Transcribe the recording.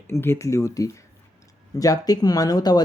घेतली होती. जागतिक मानवतावादी.